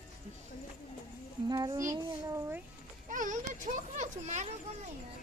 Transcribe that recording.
મારું નહીં હોય. હું તો છોકરો છું, મારો ગમે.